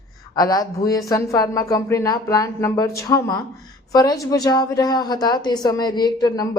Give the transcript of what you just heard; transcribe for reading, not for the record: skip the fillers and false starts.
અલાદ ભુએ Sun Pharma કંપનીના plant number 6માં ફરજ બજાવી રહ્યા હતા. તે સમયે રિએક્ટર નંબર